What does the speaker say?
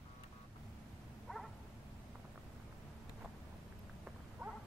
(no speech)